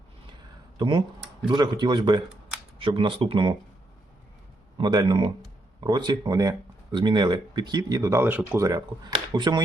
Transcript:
Тому дуже хотілося б, щоб в наступному модельному році вони змінили підхід і додали швидку зарядку. У всьому.